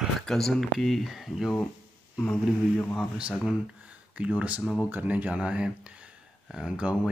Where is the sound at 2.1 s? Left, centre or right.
Left.